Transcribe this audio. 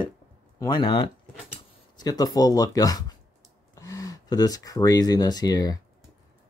Why not? Let's get the full look up for this craziness here.